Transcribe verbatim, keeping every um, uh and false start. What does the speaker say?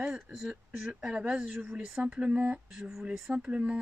Je, je, à la base, je voulais simplement, je voulais simplement.